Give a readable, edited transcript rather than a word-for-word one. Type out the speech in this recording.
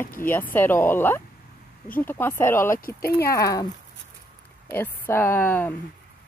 Aqui a acerola. Junto com a acerola aqui tem essa...